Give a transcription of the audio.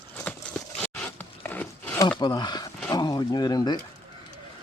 അപ്പോൾ അതാ മുറിഞ്ഞു വരുന്നുണ്ട്.